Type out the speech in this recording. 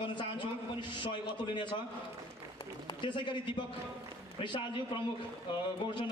गर्न चाहन्छु, पनि सहयोग अतुलनीय छ। त्यसै गरी दीपक रिसालज्यू प्रमुख गोर्चन।